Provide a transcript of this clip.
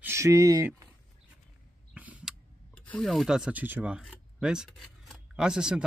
Și ia uitați aici ceva. Vezi? Astea sunt.